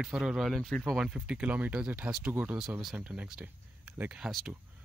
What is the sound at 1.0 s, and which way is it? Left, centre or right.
Speech, centre.